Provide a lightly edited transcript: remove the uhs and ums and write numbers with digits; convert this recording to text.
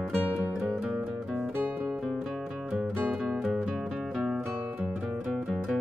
(no speech)